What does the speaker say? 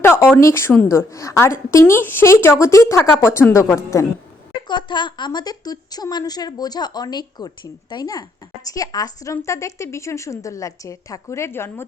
অনেক সুন্দর, আর তিনি সেই জগতেই থাকা পছন্দ করতেন। কথা আমাদের তুচ্ছ মানুষের বোঝা অনেক কঠিন, তাই না? আজকে আশ্রমটা দেখতে ভীষণ সুন্দর লাগছে। ঠাকুরের জন্ম।